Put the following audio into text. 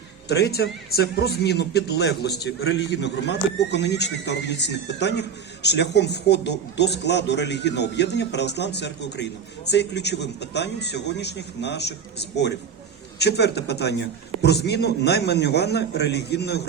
Третє – це про зміну підлеглості релігійної громади по канонічних та організаційних питаннях шляхом входу до складу релігійного об'єднання Православної церкви України. Це є ключовим питанням сьогоднішніх наших зборів. Четверте питання про зміну найменування релігійної громади.